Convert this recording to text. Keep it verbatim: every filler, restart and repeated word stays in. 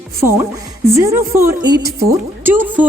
Phone zero four eight four two four.